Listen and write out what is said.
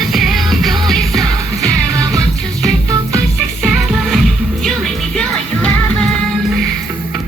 채우고 있어. 잘 봐, 1, 2, 3, 4, 5, 6, 7. You make me feel like 11.